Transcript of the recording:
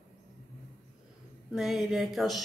Né? Ele é